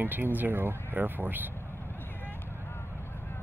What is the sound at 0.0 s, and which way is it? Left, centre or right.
Speech, right.